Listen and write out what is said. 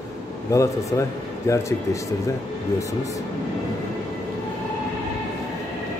Galatasaray gerçekleştirdi biliyorsunuz.